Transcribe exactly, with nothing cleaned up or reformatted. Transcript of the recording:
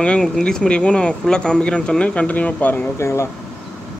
உங்களுக்கு இங்கிலீஷ் மீடியமும் நான் ஃபுல்லாக காமிக்கிறேன்னு சொன்னேன், கண்டினியூவாக பாருங்கள், ஓகேங்களா?